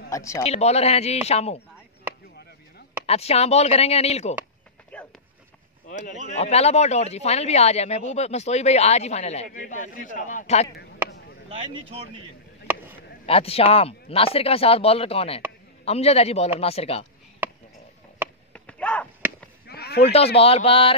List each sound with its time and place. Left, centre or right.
0.1 s speech: centre
0.4 s speech: left
3.1 s speech: left
4.9 s a sound: centre
5.9 s speech: left
13.3 s speech: left
18.5 s a sound: centre
19.6 s a sound: left
20.0 s speech: left